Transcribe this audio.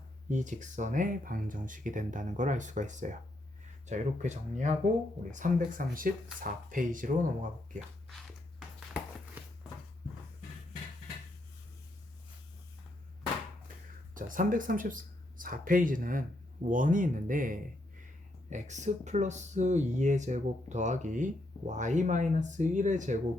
이 직선의 방정식이 된다는 걸 알 수가 있어요. 자, 이렇게 정리하고 우리 334페이지로 넘어가 볼게요. 자, 334페이지는 원이 있는데 x 플러스 2의 제곱 더하기 y 마이너스 1의 제곱.